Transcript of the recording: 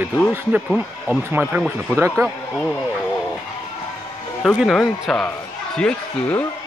신제품 엄청 많이 파는 곳입니다. 보도록 할까요? 오. 여기는 자, DX.